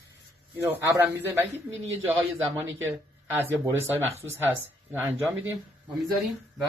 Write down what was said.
اینو ابرم می‌ذاریم، برای اینکه می‌بینی یه جاهای زمانی که هست یا bolus های مخصوص هست، اینو انجام می‌دیم، ما می‌ذاریم و.